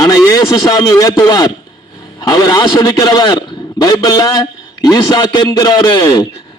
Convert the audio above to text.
ஆனா இயேசு சாமி உயர்த்துவார். அவர் ஆஸ்வதிக்கிறவர். பைபிள்ல ஈசாக்கு என்கிற ஒரு